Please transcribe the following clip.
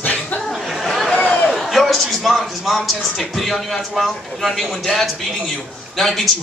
You always choose mom because mom tends to take pity on you after a while. You know what I mean? When dad's beating you, now he beats you.